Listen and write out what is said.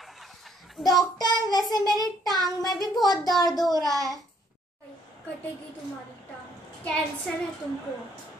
Doctor, वैसे मेरी टांग में भी बहुत दर्द हो रहा है। कटेगी तुम्हारी टांग, कैंसर है तुमको।